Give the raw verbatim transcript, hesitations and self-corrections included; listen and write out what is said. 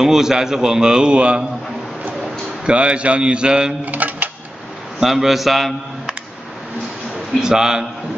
物还是混合物啊？可爱小女生，Number 三，三。